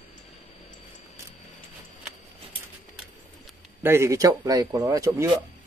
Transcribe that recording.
Đây thì cái chậu này của nó là chậu nhựa.